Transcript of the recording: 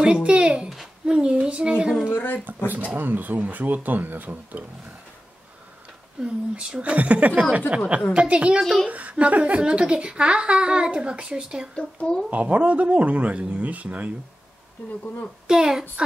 れてもう入院しなきゃダメだよ。なんだ、それ面白かったんだよ、そうだったら。うん、面白かった。ちょっと待って。だってリノとマー君その時、はぁはぁはぁって爆笑したよ。どこ？あばらでもあるぐらいじゃ入院しないよ。でね、こので、